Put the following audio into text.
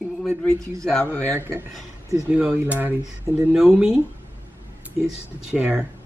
Ik moet met Richie samenwerken. Het is nu al hilarisch. En de Nomi is de chair.